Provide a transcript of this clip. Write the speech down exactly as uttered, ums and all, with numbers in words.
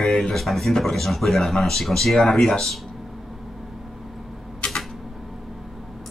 El resplandeciente porque se nos puede ir de las manos. Si consigue ganar vidas.